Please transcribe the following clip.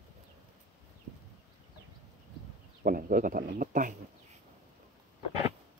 Con này gỡ cẩn thận nó mất tay.